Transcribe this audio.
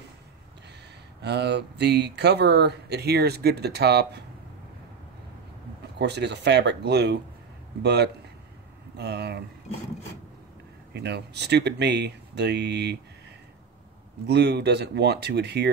The cover adheres good to the top. Of course, it is a fabric glue, but you know, stupid me, the glue doesn't want to adhere.